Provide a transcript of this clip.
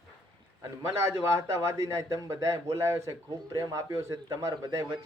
અને મને આજ વાહતાવાદીને તમે બધાએ બોલાવ્યો છે, ખૂબ પ્રેમ આપ્યો છે તમારા બધાએ વચ્ચે.